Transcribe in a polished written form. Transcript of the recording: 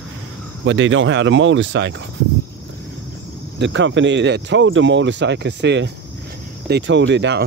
But they don't have the motorcycle. The company that towed the motorcycle said they towed it down.